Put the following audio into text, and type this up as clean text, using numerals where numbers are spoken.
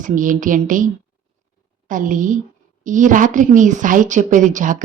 ఏంటి అంటే, తల్లి, ఈ రాత్రికి నీ సాయి చెప్పేది జాగ్రత్త.